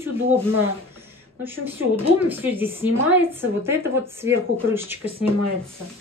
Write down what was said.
Удобно. В общем, все удобно, все здесь снимается. Вот это вот сверху крышечка снимается.